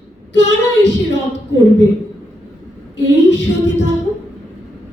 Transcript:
কারা এসে রদ করবে এই সতীদাহ?